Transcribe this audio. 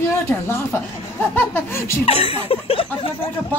You heard her laugh. She laughed like, I've never heard a